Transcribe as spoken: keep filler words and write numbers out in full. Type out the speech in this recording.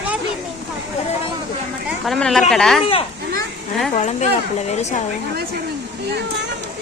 குழம்பு நல்லா இருக்காடா? குழம்பே சாப்பிடல, வெறும் சாதம்.